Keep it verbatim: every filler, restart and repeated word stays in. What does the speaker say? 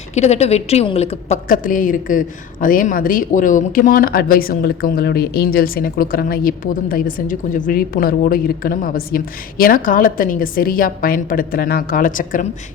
கிட்டத்தட்ட வெற்றி உங்களுக்கு பக்கத்துலேயே இருக்குது. அதே மாதிரி ஒரு முக்கியமான அட்வைஸ் உங்களுக்கு உங்களுடைய ஏஞ்சல்ஸ் என்ன கொடுக்குறாங்கன்னா, எப்போதும் தயவு செஞ்சு கொஞ்சம் விழிப்புணர்வோடு இருக்கணும் அவசியம். ஏன்னா காலத்தை நீங்கள் சரியாக பயன்படுத்தலைன்னா காலச்சக்கரம்.